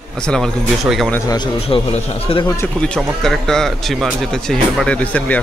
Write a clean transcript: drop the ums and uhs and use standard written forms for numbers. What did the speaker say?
আসসালামু আলাইকুম প্রিয় সবাই, কেমন আছেন? আশা করি সবাই ভালো আছেন। আজকে দেখা হচ্ছে খুবই চমৎকার একটা ট্রিমার, যেটা হচ্ছে হিমেল মার্টে রিসেন্টলি।